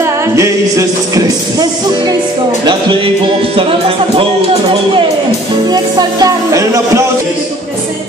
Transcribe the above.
Jezus Christus. Jesucristo. Laten we even opstaan en Vamos a hem ponernos de verhogen. pie y exaltarlo. En een applaus. Tu presencia.